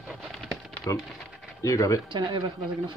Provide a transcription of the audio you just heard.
Come on. You grab it. Turn it over, otherwise I'm going to